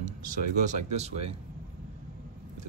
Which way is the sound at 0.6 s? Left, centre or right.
Right.